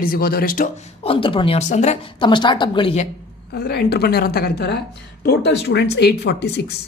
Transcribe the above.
ಹೋದವರೆಷ್ಟು? ಆಂಟ್ರಪ್ರನ್ಯೂರ್ಸ್ ಅಂದರೆ ತಮ್ಮ ಸ್ಟಾರ್ಟಪ್ಗಳಿಗೆ, ಅಂದರೆ ಎಂಟರ್ಪ್ರನ್ಯೂರ್ ಅಂತ ಕರೀತಾರೆ. Total students 846.